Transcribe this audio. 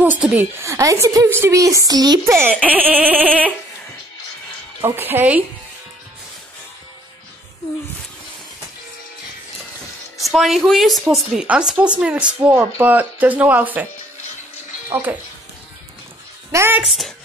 Supposed to be? I'm supposed to be a sleeper. Okay. Spiny, who are you supposed to be? I'm supposed to be an explorer, but there's no outfit. Okay. Next!